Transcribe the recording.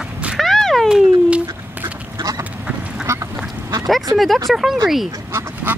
Hi! Jackson, the ducks are hungry.